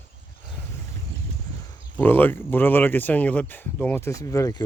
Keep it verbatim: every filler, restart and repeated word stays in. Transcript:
Buralar, buralara geçen yıl hep domates, biber ekiyordum.